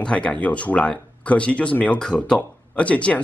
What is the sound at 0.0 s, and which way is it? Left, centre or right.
Speech, centre.